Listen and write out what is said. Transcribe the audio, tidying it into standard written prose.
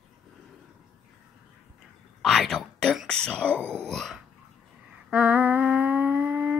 I don't think so.